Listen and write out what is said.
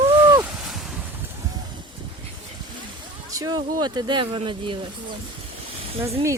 Чого ти? Де вона ділась? На змій.